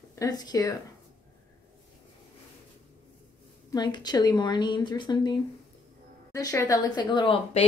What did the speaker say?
It's cute. Like chilly mornings or something. This shirt that looks like a little